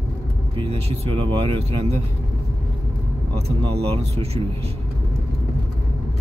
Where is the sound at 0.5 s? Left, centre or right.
Right.